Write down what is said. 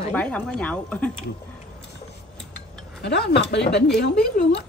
Cô Bảy không có nhậu. Hồi đó anh Mập bị bệnh gì không biết luôn á.